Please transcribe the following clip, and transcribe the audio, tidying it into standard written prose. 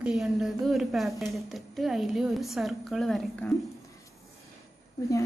ചെയ്യേണ്ടത് ഒരു പേപ്പർ എടുത്തിട്ട് അതിൽ ഒരു സർക്കിൾ വരയ്ക്കണം. അപ്പോൾ ഞാൻ